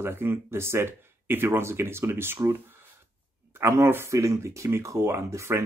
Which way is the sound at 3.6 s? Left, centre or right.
Right.